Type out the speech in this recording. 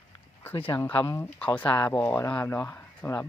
คือจั่งคำเขาซาบ่เนาะครับเนาะสำหรับ